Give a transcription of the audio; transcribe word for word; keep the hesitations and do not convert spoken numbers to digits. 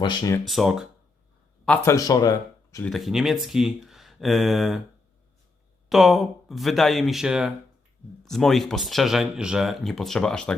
Właśnie sok Apfelschorle, czyli taki niemiecki, to wydaje mi się z moich spostrzeżeń, że nie potrzeba aż tak.